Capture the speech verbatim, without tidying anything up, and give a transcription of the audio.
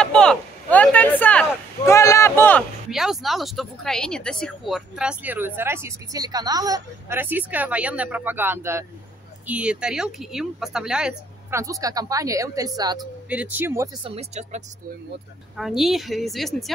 Колабо! Eutelsat! Колабо! Я узнала, что в Украине до сих пор транслируются российские телеканалы, российская военная пропаганда. И тарелки им поставляет французская компания Eutelsat, перед чьим офисом мы сейчас протестуем. Вот. Они известны тем,